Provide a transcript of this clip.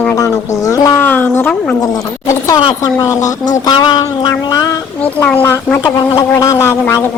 கூட நினைப்பீங்க. நிறம் மஞ்சள் நிறம். விருச்சிக ராசி அன்பர்களே, இன்னைக்கு தேவையில்லாமல வீட்டில் உள்ள மூத்த பெண்களுக்கு கூட இல்லாத பாதிப்பு.